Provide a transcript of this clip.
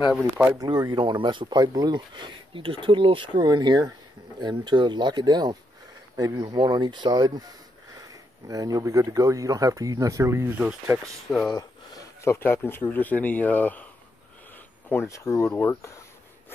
Have any pipe glue or you don't want to mess with pipe glue, you just put a little screw in here and to lock it down. Maybe one on each side, and you'll be good to go. You don't have to necessarily use those Tex self-tapping screws. Just any pointed screw would work.